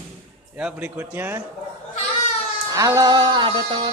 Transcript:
Ya, berikutnya. Halo, ada teman.